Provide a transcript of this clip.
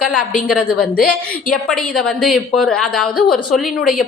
அப்படிங்கிறது வந்து எப்படி இதை வந்து இப்போ, அதாவது ஒரு சொல்லினுடைய